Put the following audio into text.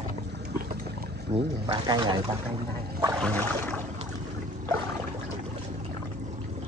Ba cây rồi, ba cây đây.